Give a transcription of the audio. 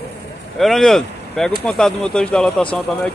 Eronildo, pega o contato do motorista da lotação também.